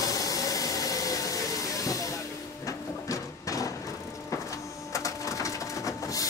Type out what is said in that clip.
Heti kerralla läpi.